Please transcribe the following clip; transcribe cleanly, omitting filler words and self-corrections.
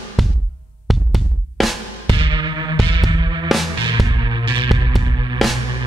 (no speech)